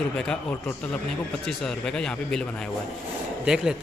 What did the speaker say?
रुपये का, और टोटल अपने को 25,000 रुपये का यहाँ पे बिल बनाया हुआ है। देख लेते।